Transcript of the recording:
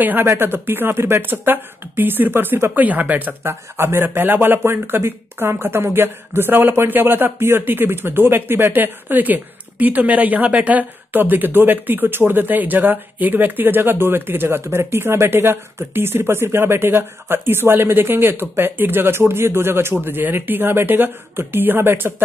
यहाँ बैठा तो पी कहाँ फिर बैठ सकता, तो पी सिर्फ और सिर्फ आपका यहाँ बैठ सकता। अब मेरा पहला वाला पॉइंट का भी काम खत्म हो गया। दूसरा वाला पॉइंट क्या बोला था, पी और टी के बीच में दो व्यक्ति बैठे हैं, तो देखिए पी तो मेरा यहाँ बैठा है, तो अब देखिए दो व्यक्ति को छोड़ देते हैं एक जगह, एक व्यक्ति का जगह, दो व्यक्ति की जगह, तो मेरा टी कहाँ बैठेगा, तो टी सिर्फ और सिर्फ यहाँ बैठेगा। और इस वाले में देखेंगे तो एक जगह छोड़ दीजिए, दो जगह छोड़ दीजिए, यानी टी कहाँ बैठेगा, तो टी यहाँ बैठ सकता।